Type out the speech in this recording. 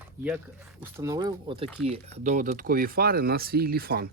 Як установив отакі додаткові фари на свій ліфан.